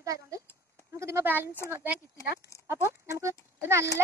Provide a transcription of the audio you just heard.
ഇതായതുകൊണ്ട് നമുക്ക് ഇതിന്മേൽ ബാലൻസ് ഒന്നും അത്രയും കിട്ടില്ല. അപ്പോൾ നമുക്ക് ഒരു നല്ല